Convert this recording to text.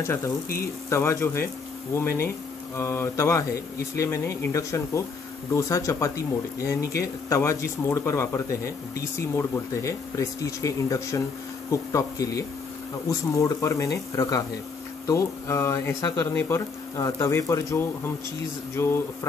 चाहता हूँ कि तवा जो है वो मैंने तवा है इसलिए मैंने इंडक्शन को डोसा चपाती मोड, यानी कि तवा जिस मोड पर वापरते हैं, डीसी मोड बोलते हैं प्रेस्टीज के इंडक्शन कुकटॉप के लिए, उस मोड पर मैंने रखा है। तो ऐसा करने पर तवे पर जो हम चीज़ जो